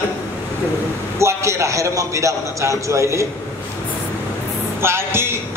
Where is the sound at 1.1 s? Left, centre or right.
Right.